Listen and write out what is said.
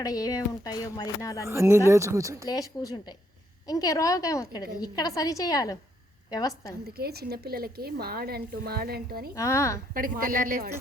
ఏమేమి ఉంటాయో మలినాలు అన్నీ అన్నీ లేచి కూర్చుంటాయి. లేచి కూర్చుంటాయి. ఇంకే రోగం ఇక్కడ సరి చేయాలి వ్యవస్థను. అందుకే చిన్నపిల్లలకి మాడంటూ మాడంటూ అని ఇప్పటికి తెల్లారులేస్తే.